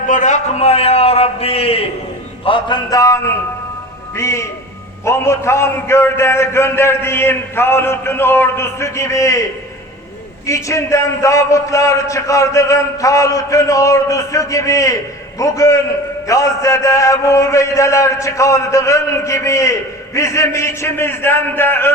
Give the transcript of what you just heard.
Bırakma ya Rabbi. Katından bir komutan gönderdiğin Talut'un ordusu gibi, içinden Davutlar çıkardığın Talut'un ordusu gibi, bugün Gazze'de Ebu Ubeydeler çıkardığın gibi bizim içimizden de.